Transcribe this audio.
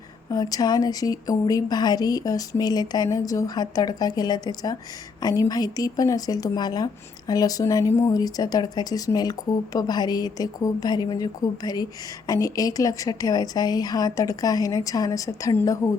छान अशी एवढी भारी स्मेल येत आहे ना जो हा तडका केला त्याचा. आणि माहिती पण असेल तुम्हाला, लसूण आणि मोहरीचा तडकाची स्मेल खूप भारी येते, खूप भारी म्हणजे खूप भारी. आणि एक लक्षात ठेवायचं आहे, हा तडका आहे ना छान असं थंड होऊ.